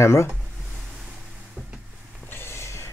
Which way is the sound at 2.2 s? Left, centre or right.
Left.